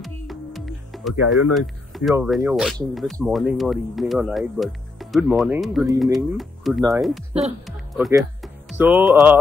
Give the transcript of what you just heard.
Okay, I don't know if when you're watching, if it's morning or evening or night, but good morning, good evening, good night. Okay, so.